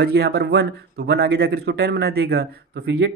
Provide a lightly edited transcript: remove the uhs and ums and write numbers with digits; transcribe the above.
बच गया यहाँ पर 1, तो 1 आगे जाकर इसको 10 बना देगा, तो फिर ये।